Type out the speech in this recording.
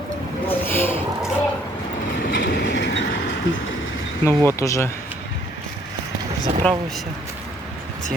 Ну вот уже заправився.